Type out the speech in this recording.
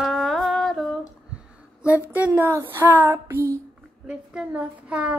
Bottle. Lived enough happy. Lived enough happy.